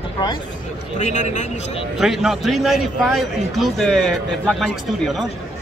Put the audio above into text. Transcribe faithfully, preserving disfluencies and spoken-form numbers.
The price? three ninety-nine, you said? Three, no, three ninety-five include the, the Blackmagic Studio, no?